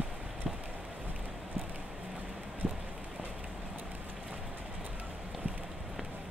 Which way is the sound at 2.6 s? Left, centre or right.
Centre.